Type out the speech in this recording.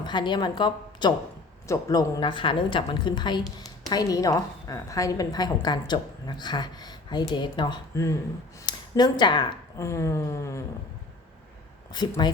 พันธ์เนี้ยมันก็จบลงนะคะ เนื่องจากมันขึ้นไพ่นี้เนาะไพ่นี้เป็นไพ่ของการจบนะคะไพ่ Death เนาะ เนื่องจาก10ไม้